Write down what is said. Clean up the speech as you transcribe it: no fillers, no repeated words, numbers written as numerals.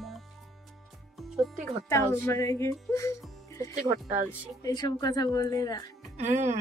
সত্যি ঘরটা আলসি। তাও আমার আগে। সত্যি ঘরটা আলসি। এসব কথা বলে না।